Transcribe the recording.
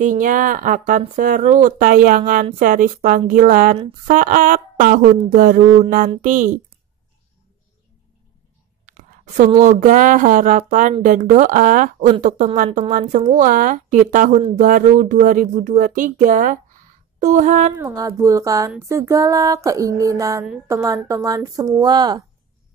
Pastinya akan seru tayangan series Panggilan saat tahun baru nanti. Semoga harapan dan doa untuk teman-teman semua di tahun baru 2023, Tuhan mengabulkan segala keinginan teman-teman semua.